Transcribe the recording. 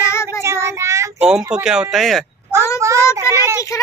ओम क्या होता है? ओम।